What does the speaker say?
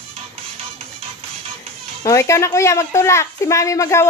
Oh, ikaw na kuya, magtulak. Si mami maghawa.